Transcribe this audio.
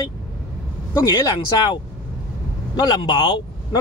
Có nghĩa là làm sao? Nó làm bộ.